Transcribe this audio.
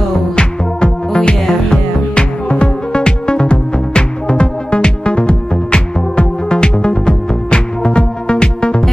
Oh yeah.